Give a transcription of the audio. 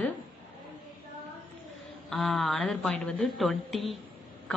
Another point வந்து 20.